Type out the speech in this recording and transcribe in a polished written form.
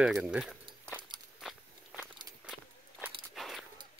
해야겠네.